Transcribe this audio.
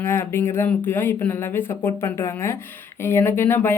அப்படிங்கிறது தான் முக்கியம். இப்போ நல்லாவே சப்போர்ட் பண்ணுறாங்க. எனக்கு என்ன பயம்.